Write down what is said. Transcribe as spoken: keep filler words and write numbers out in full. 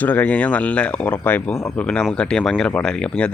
ഇച്ചിരി കഴിഞ്ഞ് കഴിഞ്ഞാൽ നല്ല ഉറപ്പായി പോകും. അപ്പോൾ പിന്നെ നമുക്ക് കട്ട് ചെയ്യാൻ ഭയങ്കര പാടായിരിക്കും. അപ്പോൾ ഞാൻ.